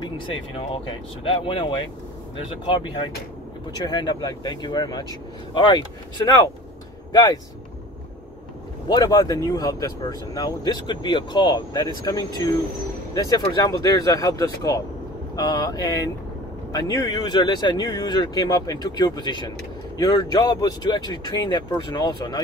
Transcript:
Being safe, you know. Okay, so that went away. There's a car behind you. You put your hand up like, thank you very much. All right, so now, guys, what about the new help desk person? Now, this could be a call that is coming to, let's say, for example, there's a help desk call, and a new user, let's say a new user came up and took your position. Your job was to actually train that person also. Now,